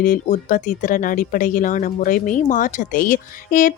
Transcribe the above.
உற்பத்தி திறன் அடிப்படையிலான முறைமை மாற்றத்தை.